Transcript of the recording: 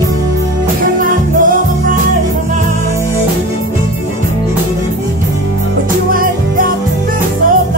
And I know I'm right or not, but you ain't got to be so.